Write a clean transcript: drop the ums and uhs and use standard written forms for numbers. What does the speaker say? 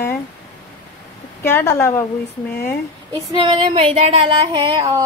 क्या डाला बाबू इसमें? इसमें मैंने मैदा डाला है.